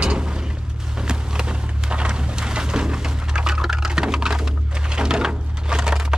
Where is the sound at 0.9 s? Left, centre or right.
Centre.